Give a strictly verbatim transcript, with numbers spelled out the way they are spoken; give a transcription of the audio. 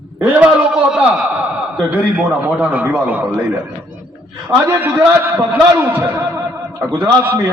એવા લોકો હતા કે ગરીબોના મોઢાનો નિવાલો પણ લઈ લેતા. આજે ગુજરાત બદલાણું છે. આ ગુજરાતની.